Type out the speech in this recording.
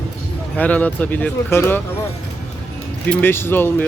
Her an atabilir. Karo 1500 olmuyor.